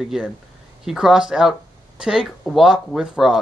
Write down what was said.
Again. He crossed out "Take Walk with Frogs."